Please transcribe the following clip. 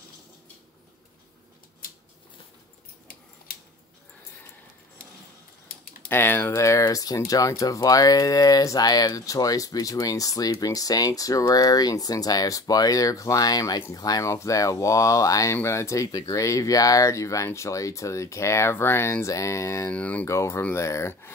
And there's Conjunctivitis. I have the choice between Sleeping Sanctuary, and since I have Spider Climb, I can climb up that wall. I am going to take the graveyard, eventually to the caverns, and go from there.